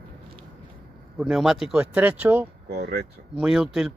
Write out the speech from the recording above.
Un neumático estrecho. Correcto. Muy útil.